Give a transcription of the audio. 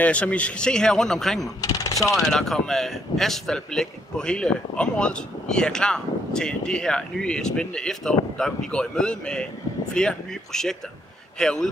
Som I kan se her rundt omkring mig, så er der kommet asfaltbelægning på hele området. I er klar til det her nye spændende efterår, der vi går i møde med flere nye projekter herude.